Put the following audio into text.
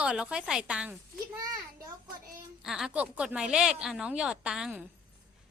ก่อนแล้วค่อยใส่ตังค์ 25เดี๋ยวกดเอง อ่ะกดหมายเลขอ่ะน้องหยอดตังค์